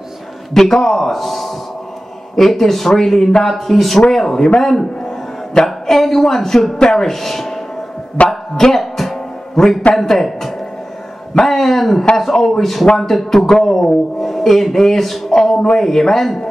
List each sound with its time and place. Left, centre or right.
0.6 s a man's voice: centre
8.3 s music: centre
9.6 s speech: centre